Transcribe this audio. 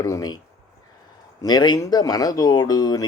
வருமே. நிறைந்த மனதோடு.